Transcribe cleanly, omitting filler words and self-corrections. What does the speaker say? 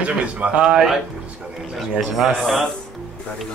準備します。はい。よろしくお願いします。お願いします。誰が。